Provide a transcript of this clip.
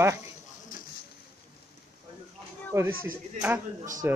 Back. Oh, this is absolutely.